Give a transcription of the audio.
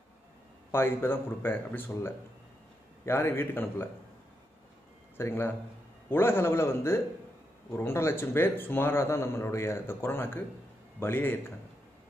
பாதி பேர் தான் கொடுப்பேன் அப்படின்னு சொல்லலை, யாரையும் வீட்டுக்கு அனுப்பலை. சரிங்களா? உலக அளவில் வந்து ஒரு 1.5 லட்சம் பேர் சுமாராக தான் நம்மளுடைய இந்த கொரோனாக்கு பலியாக இருக்காங்க.